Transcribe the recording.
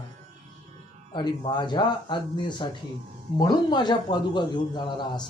आणि माझ्या आज्ञेसाठी म्हणून माझ्या पादुका घेऊन जाणारा.